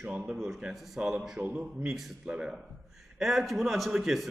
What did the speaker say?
Şu anda WorkNC sağlamış oldu Mixed'la beraber. Eğer ki bunu açılı kestim.